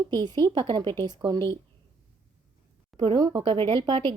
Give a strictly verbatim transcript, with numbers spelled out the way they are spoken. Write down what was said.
తీసి పక్కన పెట్టేసుకోండి. ఇప్పుడు ఒక వెడల్పాటి